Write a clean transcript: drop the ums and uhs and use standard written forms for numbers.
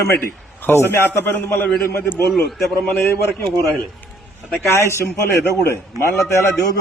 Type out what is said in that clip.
Automatic. हो. जसं मी आतापर्यंत तुम्हाला व्हिडिओ मध्ये बोललो, त्याप्रमाणे हे वर्किंग होऊ राहिले. आता काय सिंपल आहे, दगड आहे, मानला त्याला देव.